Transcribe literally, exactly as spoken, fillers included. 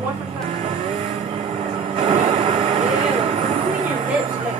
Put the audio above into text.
Ew, clean your lips, like.